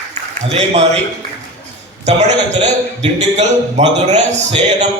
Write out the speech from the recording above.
அதே மாதிரி தமிழகத்தில் திண்டுக்கல், மதுரை, சேலம்,